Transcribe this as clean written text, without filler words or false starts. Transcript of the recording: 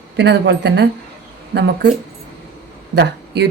പിന്നെ അതുപോലെ തന്നെ നമുക്ക് ഇതാ ഈ.